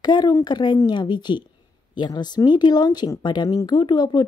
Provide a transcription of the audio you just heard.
Garung Keren Nyawiji yang resmi dilaunching pada Minggu 28